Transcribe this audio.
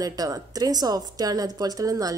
കേട്ടോ. അത്രയും സോഫ്റ്റാണ്. അതുപോലെ തന്നെ നല്ല